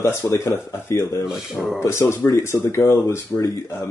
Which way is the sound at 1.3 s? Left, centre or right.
Centre.